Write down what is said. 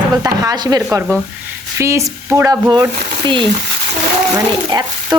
বলতে হাঁস বের করব। ফ্রিজ পুরা ভর্তি, মানে এত।